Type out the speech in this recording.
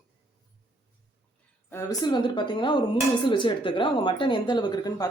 Whistle வந்துட்டு பார்த்தீங்கன்னா ஒரு 3 விசில் வச்சு எடுத்துக்கிறேன். உங்கள் மட்டன் எந்த அளவுக்கு இருக்குன்னு பார்த்து.